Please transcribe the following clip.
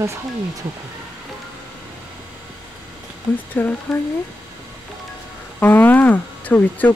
사이에 저거. 몬스테라 사이에? 아, 저 위쪽.